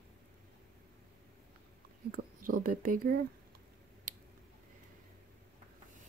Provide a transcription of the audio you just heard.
I go a little bit bigger.